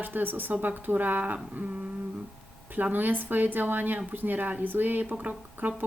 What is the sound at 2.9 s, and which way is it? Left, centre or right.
Speech, right.